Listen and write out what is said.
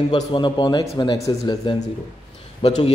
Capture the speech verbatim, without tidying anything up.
Inverse one upon x when x is less than zero. बच्चों, ये।